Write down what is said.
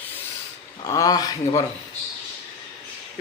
இங்கே பாருங்க.